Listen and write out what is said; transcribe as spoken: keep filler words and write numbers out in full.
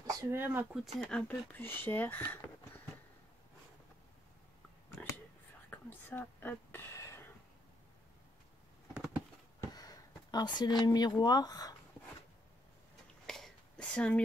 Celui-là m'a coûté un peu plus cher. Je vais faire comme ça, hop. Alors c'est le miroir. C'est un miroir.